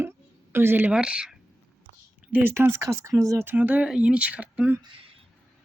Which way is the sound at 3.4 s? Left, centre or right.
Right.